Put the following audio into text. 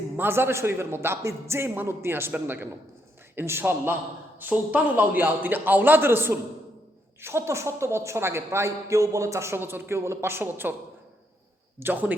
মাজারে শরীফের মধ্যে আপনি যে মানত নিয়ে আসবেন না কেন, ইনশাআল্লাহ সুলতানুল আউলিয়া, তিনি আওলাদ রসুল, শত শত বছর আগে, প্রায় কেউ বলে 400 বছর, কেউ বলে 500 বছর, যখন।